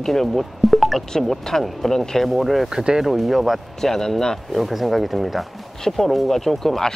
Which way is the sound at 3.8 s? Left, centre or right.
Centre.